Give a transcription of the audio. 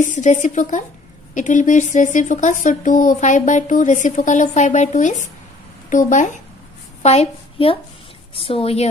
Its reciprocal, it will be its reciprocal. So 2 5 by 2, reciprocal of 5 by 2 is 2 by 5 here. So here.